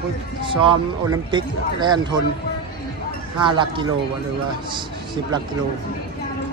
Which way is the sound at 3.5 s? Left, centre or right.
Centre.